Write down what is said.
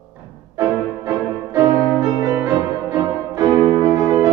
(no speech)